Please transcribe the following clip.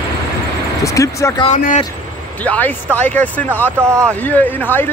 Das gibt's ja gar nicht. Die Eissteiger sind auch da, hier in Heidelberg.